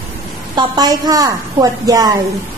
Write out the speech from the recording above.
ต่อไปค่ะ ขวดใหญ่